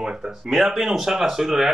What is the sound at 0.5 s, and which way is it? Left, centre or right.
Speech, centre.